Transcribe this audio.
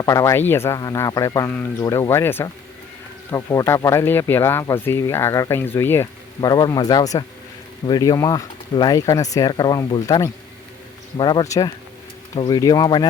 પડાવવા આવી ગયા છે અને આપણે પણ જોડે ઊભા રહીએ છે. તો ફોટા પડાવી લઈએ પહેલાં, પછી આગળ કંઈક જોઈએ. બરાબર, મજા આવશે. વિડીયોમાં લાઈક અને શેર કરવાનું ભૂલતા નહીં, બરાબર છે? તો વિડીયોમાં બન્યા.